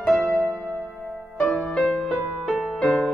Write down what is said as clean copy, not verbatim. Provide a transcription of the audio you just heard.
(no speech)